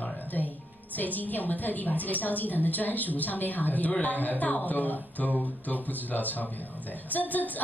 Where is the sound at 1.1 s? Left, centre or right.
Left.